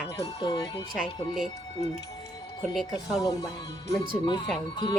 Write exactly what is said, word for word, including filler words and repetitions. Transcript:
าวคนโตลูกชายคนเล็ก อืม คนเล็กก็เข้าโรงพยาบาลมันสุดวิสัยที่แม่